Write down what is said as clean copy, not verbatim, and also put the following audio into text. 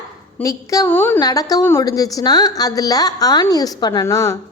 நிற்கவும் நடக்கவும் முடிஞ்சிச்சுன்னா அதில் ஆன் யூஸ் பண்ணணும்.